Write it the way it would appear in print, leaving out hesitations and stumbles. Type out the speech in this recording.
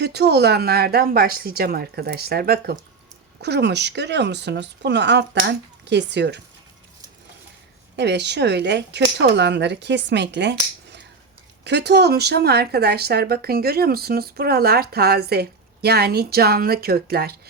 Kötü olanlardan başlayacağım arkadaşlar. Bakın kurumuş, görüyor musunuz? Bunu alttan kesiyorum. Evet, şöyle kötü olanları kesmekle, kötü olmuş ama arkadaşlar bakın görüyor musunuz? Buralar taze, yani canlı kökler.